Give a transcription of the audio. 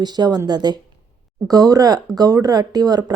ವಿಷಯ ಒಂದದೆ. ಗೌಡ್ರ ಹಟ್ಟಿಯವರ.